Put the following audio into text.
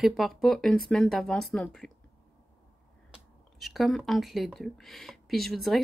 Prépare pas une semaine d'avance non plus. Je suis comme entre les deux. Puis je vous dirais que